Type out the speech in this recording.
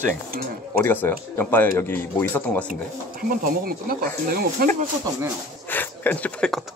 네. 어디 갔어요? 면발 여기 뭐 있었던 것 같은데. 한 번 더 먹으면 끝날 것 같은데 이거 뭐 편집할 것도 없네요. 편집할 것도.